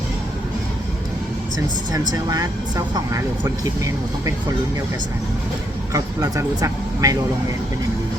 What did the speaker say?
ฉันเชื่อว่าเจ้าของร้านหรือคนคิดเมนูต้องเป็นคนรุ่นเดียวกับฉัน เราจะรู้จักไมโลโรงเรียนเป็นอย่างดี